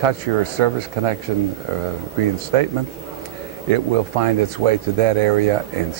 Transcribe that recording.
Touch your service connection reinstatement, it will find its way to that area and